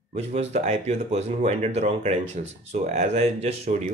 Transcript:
which was the IP of the person who entered the wrong credentials. So as I just showed you,